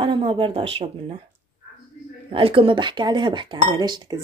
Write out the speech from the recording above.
أنا ما برضى أشرب منها. قالكم ما بحكي عليها، بحكي عليها، ليش تكذبوا؟